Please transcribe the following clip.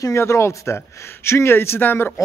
Kimgadir 6 ta. Shunga ichidan bir.